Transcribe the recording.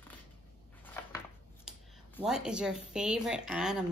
What is your favorite animal?